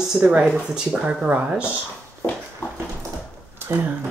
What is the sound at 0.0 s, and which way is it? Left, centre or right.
Speech, centre.